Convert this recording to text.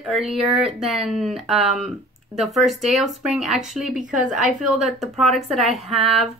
Earlier than the first day of spring, actually, because I feel that the products that I have